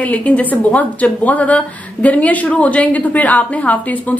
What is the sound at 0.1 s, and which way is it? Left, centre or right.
A woman's voice, left.